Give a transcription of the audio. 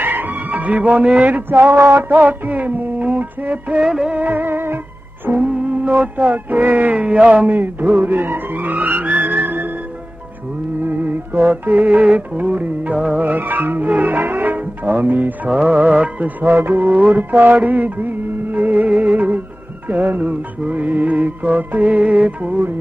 জীবনের চাওয়াটাকে মুছে ফেলে শূন্যতাকে আমি ধরেছি, সৈকতে পড়ে আছি আমি সাত সাগর পাড়ি দিয়ে, কেন সৈকতে পড়ে।